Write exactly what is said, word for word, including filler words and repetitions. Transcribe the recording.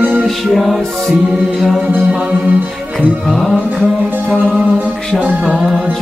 Siyamang Kripa Kataksha.